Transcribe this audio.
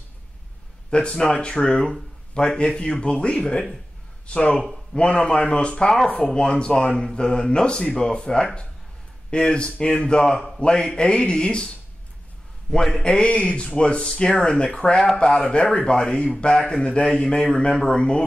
That's not true, but if you believe it, so one of my most powerful ones on the nocebo effect is in the late 80s when AIDS was scaring the crap out of everybody. Back in the day, you may remember a movie.